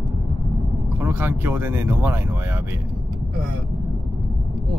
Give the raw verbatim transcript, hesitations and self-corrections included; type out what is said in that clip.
この環境でね、飲まないのはやべえ。うん。もう。